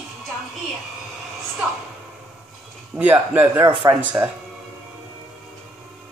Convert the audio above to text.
Down here. Stop. Yeah, no, there are friends here.